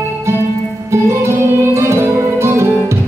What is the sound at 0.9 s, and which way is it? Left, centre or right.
Music, right.